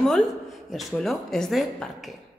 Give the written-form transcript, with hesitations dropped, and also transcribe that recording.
Y el suelo es de parqué.